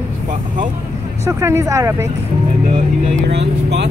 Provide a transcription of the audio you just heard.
How? Shukran is Arabic. And in Iran, spas?